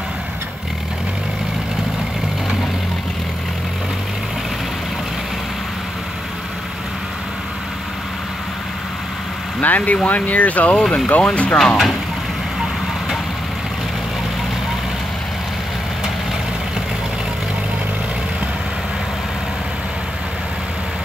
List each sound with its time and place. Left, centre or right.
9.6 s speech: left
11.5 s speech: centre